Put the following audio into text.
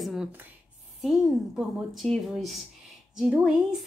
Sim, por motivos de doença.